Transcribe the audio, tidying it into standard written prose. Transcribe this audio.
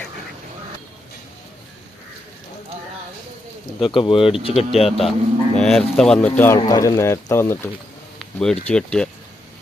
ഇതൊക്കെ മേടിച്ച് കെട്ടിയാട്ടാ. നേരത്തെ വന്നിട്ട് ആൾക്കാർ നേരത്തെ വന്നിട്ട് മേടിച്ച് കെട്ടിയ.